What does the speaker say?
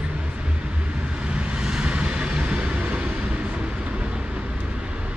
(no speech)